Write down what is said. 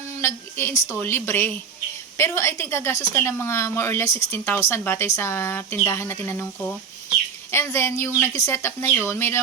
Nag-i-install, libre. Pero I think gagastos ka ng mga more or less 16,000 batay sa tindahan na tinanong ko. And then, yung nag-set up na yon, may